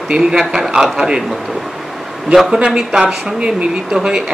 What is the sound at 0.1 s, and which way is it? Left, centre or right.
Speech, centre.